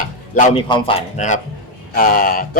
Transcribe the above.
เรามีความฝันนะครับ ก็